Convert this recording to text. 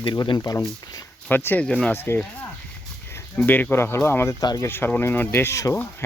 দীর্ঘদিন পালন হচ্ছে, এই জন্য আজকে বের করা হলো। আমাদের টার্গেট সর্বনিম্ন 150।